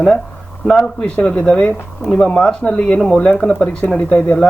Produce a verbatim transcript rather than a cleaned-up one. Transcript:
ನಾಲ್ಕು ವಿಷಯಗಳಿದ್ದಾವೆ. ನಿಮ್ಮ ಮಾರ್ಚ್ನಲ್ಲಿ ಏನು ಮೌಲ್ಯಾಂಕನ ಪರೀಕ್ಷೆ ನಡೀತಾ ಇದೆಯಲ್ಲ.